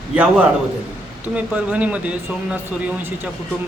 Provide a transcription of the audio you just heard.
यावं आडवं त्यांनी. तुम्ही परभणीमध्ये सोमनाथ सूर्यवंशीच्या कुटुंब.